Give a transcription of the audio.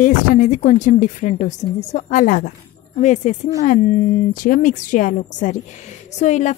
Taste అనేది కొంచెం different వస్తుంది. సో అలాగా వేసేసి మంచిగా మిక్స్ చేయాలి ఒకసారి. సో ఇలా.